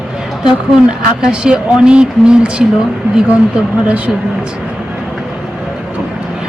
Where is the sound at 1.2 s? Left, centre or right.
Centre.